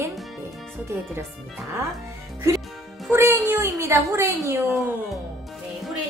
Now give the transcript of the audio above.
네, 소개해드렸습니다. 그리고 후레뉴입니다. 후레뉴. 네, 후레뉴.